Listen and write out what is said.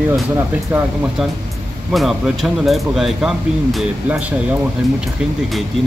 Amigos de Zona Pesca, ¿cómo están? Bueno, aprovechando la época de camping, de playa, digamos, hay mucha gente que tiene